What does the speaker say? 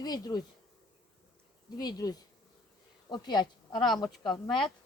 Дивіться, друзі. Дивіться, друзі. Опять рамочка мед.